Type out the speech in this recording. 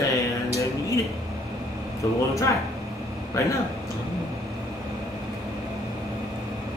And then you eat it. So we're gonna try it right now.